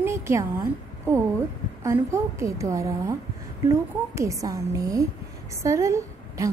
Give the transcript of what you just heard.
अपने ज्ञान और अनुभव के द्वारा लोगों के सामने सरल ढंग।